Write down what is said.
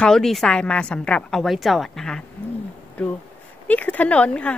เขาดีไซน์มาสำหรับเอาไว้จอดนะคะ ดู นี่คือถนนค่ะ